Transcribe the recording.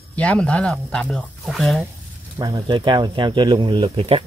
Giá mình thấy là cũng tạm được, ok đấy. Bạn nào chơi cao thì cao, chơi lùn lực thì cắt.